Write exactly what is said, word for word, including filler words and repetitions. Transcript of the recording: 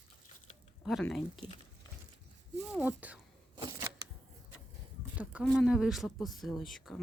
Гарненький. Ну от, така в мене вийшла посилочка.